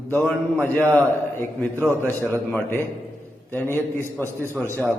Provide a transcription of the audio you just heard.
दवण माझ्या एक मित्र होता शरद माटे, त्यांनी हे 30-35 वर्ष.